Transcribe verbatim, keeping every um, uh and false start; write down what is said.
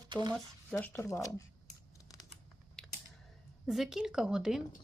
Томас за штурвалом. За кілька годин.